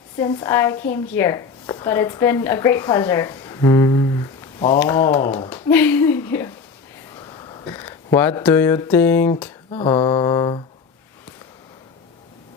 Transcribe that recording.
Since I came here, but it's been a great pleasure. Oh. What do you think?